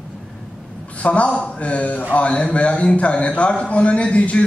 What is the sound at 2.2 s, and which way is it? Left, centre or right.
Speech, left.